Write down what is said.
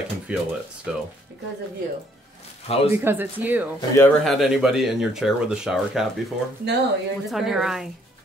I can feel it still. Because of you. Because it's you. Have you ever had anybody in your chair with a shower cap before? No, you're the What's on your eye?